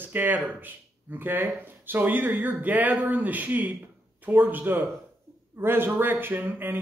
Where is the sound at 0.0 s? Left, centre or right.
Right.